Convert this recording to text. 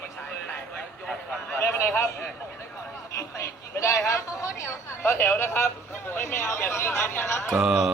แม่ไปไหนครับ ไม่ได้ครับ เข้าแถวค่ะ เข้าแถวนะครับ ไม่เอาแบบนี้ครับ ก็